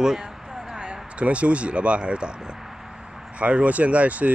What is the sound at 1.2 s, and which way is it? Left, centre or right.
Speech, right.